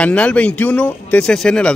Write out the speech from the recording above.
Canal 21, TCCN Las